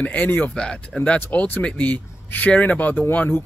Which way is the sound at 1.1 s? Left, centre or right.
Left.